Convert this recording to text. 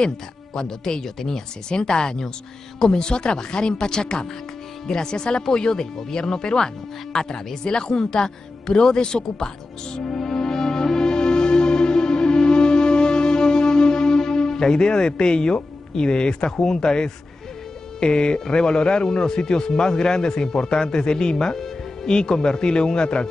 Cuando Tello tenía 60 años, comenzó a trabajar en Pachacámac, gracias al apoyo del gobierno peruano, a través de la Junta Pro Desocupados. La idea de Tello y de esta junta es revalorar uno de los sitios más grandes e importantes de Lima y convertirlo en un atractivo.